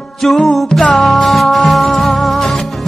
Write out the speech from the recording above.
Chú con.